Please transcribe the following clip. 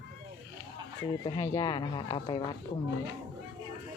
ซื้อไปให้ย่านะคะ เอาไปวัดพรุ่งนี้